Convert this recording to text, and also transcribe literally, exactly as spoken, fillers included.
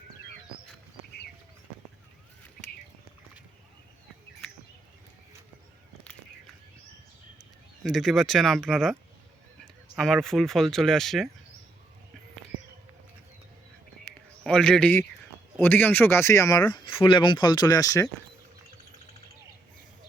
দেখতে পাচ্ছেন আপনারা, আমার ফুল ফল চলে আসছে। অলরেডি অধিকাংশ গাছেই আমার ফুল এবং ফল চলে আসছে।